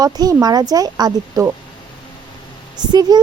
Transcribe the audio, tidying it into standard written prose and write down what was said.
পথেই মারা যায় আদিত্য। সিভিল।